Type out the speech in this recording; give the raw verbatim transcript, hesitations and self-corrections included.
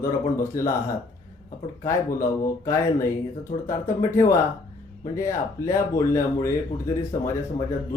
आपण बसलेला आहात, आपण काय बोलावं काय नाही याचं थोडं तारतम्य ठेवा. म्हणजे आपल्या बोलण्यामुळे कुठेतरी समाजा समाजात.